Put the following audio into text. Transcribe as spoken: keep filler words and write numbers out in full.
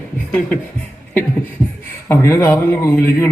അങ്ങനെ സാറിന് റൂമിലേക്ക്.